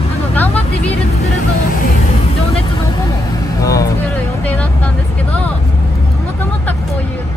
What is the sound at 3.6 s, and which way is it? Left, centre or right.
Speech, centre.